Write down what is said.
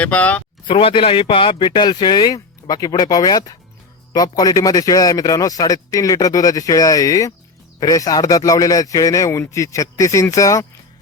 हे पहा, सुरुवातीला ही पहा बिटल शेळी. बाकी पुढे पाहूयात. टॉप क्वालिटीमध्ये शेळी आहे मित्रांनो. 3.5 लिटर दुधाची शेळी आहे ही. फ्रेश 8 दात लावलेल्या आहेत शेळीने. उंची 36 इंच.